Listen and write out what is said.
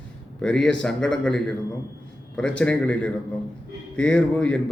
பெரிய சங்கடங்களிலிருந்தும் பிரச்சனைகளிலிருந்தும் தீர்வு என்பது.